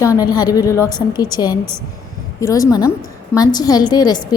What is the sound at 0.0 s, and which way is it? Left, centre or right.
A woman's voice, centre.